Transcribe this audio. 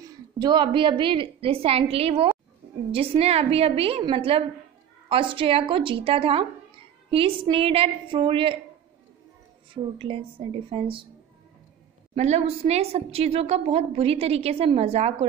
जो अभी अभी रिसेंटली वो जिसने अभी अभी मतलब ऑस्ट्रिया को जीता था। He sneered at fruitless defence, मतलब उसने सब चीज़ों का बहुत बुरी तरीके से मजाक।